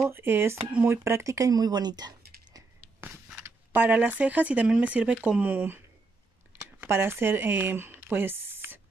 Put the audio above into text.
Es muy práctica y muy bonita para las cejas, y también me sirve como para hacer pues.